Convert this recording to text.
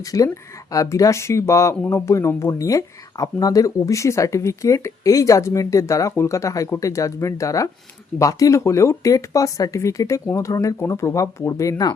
ছিলেন 82 বা 89 নম্বর নিয়ে, আপনাদের ওবিসি সার্টিফিকেট এই জাজমেন্টের দ্বারা, কলকাতা হাইকোর্টের জাজমেন্ট দ্বারা বাতিল হলেও টেট পাস সার্টিফিকেটে কোনো ধরনের কোনো প্রভাব পড়বে না।